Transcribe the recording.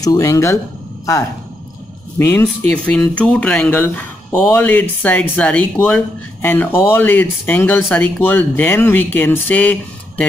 To angle R. Means if in two triangle all its sides are equal and all its angles are equal, then we can say that.